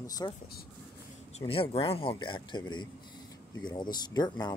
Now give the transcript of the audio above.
The surface. So when you have groundhog activity, you get all this dirt mound.